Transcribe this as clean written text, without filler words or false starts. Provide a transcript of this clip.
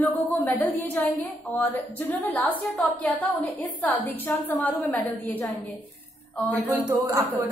लोगों को मेडल दिए जाएंगे और जिन्होंने last year top किया था उन्हें इस साल दीक्षांत समारोह में मेडल दिए जाएंगे। और बिल्कुल, तो आपको।